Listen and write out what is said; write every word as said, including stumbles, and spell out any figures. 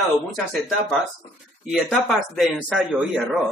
Muchas etapas y etapas de ensayo y error.